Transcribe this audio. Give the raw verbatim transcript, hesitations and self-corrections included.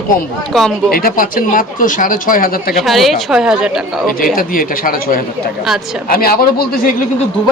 Combo. Combo. এটা পাচ্ছেন মাত্র সাড়ে ছয় হাজার টাকা। পুরোটা। সাড়ে ছয় হাজার টাকা, ওকে। এই যে এটা দিয়ে এটা সাড়ে ছয় হাজার টাকা। আচ্ছা। আমি আবারও বলতেছি, এগুলো কিন্তু দুবাই।